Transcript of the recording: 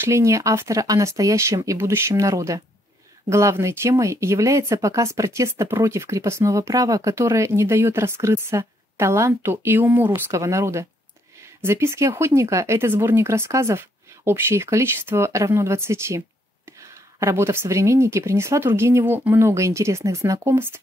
Мышление автора о настоящем и будущем народа. Главной темой является показ протеста против крепостного права, которое не дает раскрыться таланту и уму русского народа. «Записки охотника» – это сборник рассказов, общее их количество равно 20. Работа в «Современнике» принесла Тургеневу много интересных знакомств.